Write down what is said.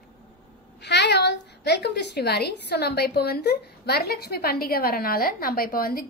Hi all, welcome to Srivari. So நம்ம இப்போ வந்து வரலட்சுமி பண்டிகை வரனால நம்ம இப்போ வந்து